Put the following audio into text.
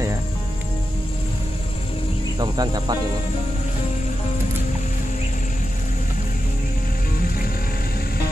Ya. Mudah-mudahan dapat ini.